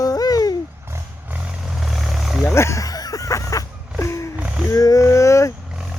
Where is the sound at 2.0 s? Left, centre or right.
Centre.